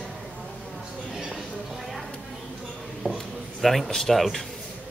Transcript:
That ain't a stout.